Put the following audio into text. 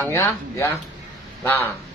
Ya. Nah,